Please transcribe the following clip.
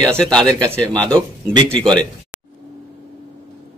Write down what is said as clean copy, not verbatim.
আছে তাদের কাছে মাদক বিক্রি করে।